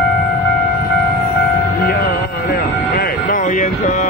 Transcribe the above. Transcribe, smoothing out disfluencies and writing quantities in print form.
1226，哎，冒烟车。